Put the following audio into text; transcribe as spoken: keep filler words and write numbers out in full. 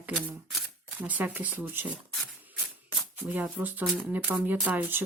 Кину. На всякий случай. Бо я просто не пам'ятаю, чи.